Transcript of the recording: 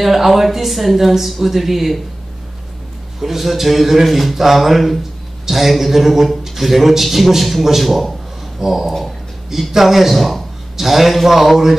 Our descendants would live. 그래서 저희들은 이 땅을 자연 그대로 지키고 싶은 것이고 이 땅에서 자연과 어우러진.